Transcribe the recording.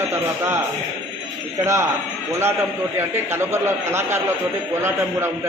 తర్వాత ఇక్కడ కోలాటంతో అంటే కళాకారులతోటి కోలాటం కూడా ఉంటుంది.